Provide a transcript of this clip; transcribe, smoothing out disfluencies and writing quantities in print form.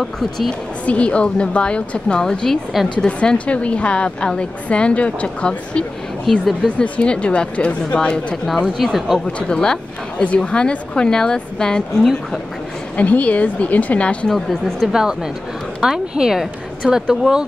Kuti, CEO of Navayo Technologies, and to the center we have Alexander Tchaikovsky. He's the Business Unit Director of Navayo Technologies, and over to the left is Johannes Cornelis van Nieuwkerk, and he is the International Business Development. I'm here to let the world